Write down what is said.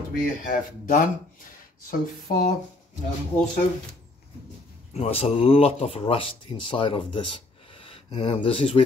We have done so far. Also, there was a lot of rust inside of this. This is where